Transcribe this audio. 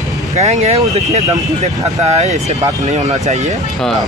कहेंगे वो देखिए धमकी दिखाता है, ऐसे बात नहीं होना चाहिए। हाँ।